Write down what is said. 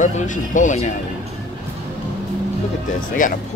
Revolutions Bowling Alley. Look at this. They got a pool.